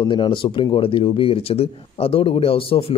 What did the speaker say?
1-നാണ് supreme കോടതി രൂപീകരിച്ചത്. അതോടുകൂടി ഹൗസ് ഓഫ്